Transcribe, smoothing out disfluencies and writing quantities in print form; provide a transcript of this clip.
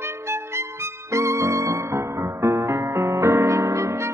(no speech)